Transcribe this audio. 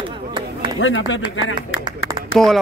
Buena, Pepe, carajo. Toda la